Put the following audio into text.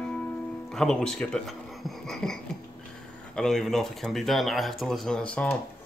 How about we skip it? I don't even know if it can be done. I have to listen to the song.